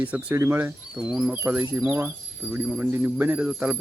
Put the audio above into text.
Subsidy મળે. તો હું મારા પપ્પા જઈશ મોવા. તો વિડીયોમાં કન્ટિન્યુ બને રહેજો. તાલ.